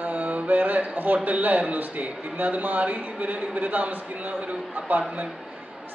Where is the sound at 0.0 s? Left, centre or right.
Right.